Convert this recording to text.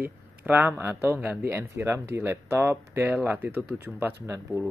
RAM atau ganti NVRAM di laptop Dell Latitude 7490.